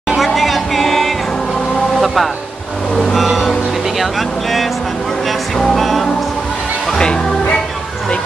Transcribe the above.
Birthday, Aki! Isa pa. Anything else? God bless and more blessing comes. Okay. Thank